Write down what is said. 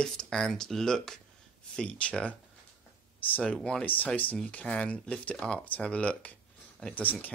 Lift and look feature. So while it's toasting, you can lift it up to have a look, and it doesn't